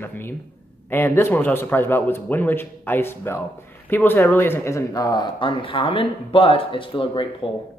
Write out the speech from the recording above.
Meme. And this one, which I was surprised about, was Windwitch Ice Bell. People say that really isn't uncommon, but it's still a great pull.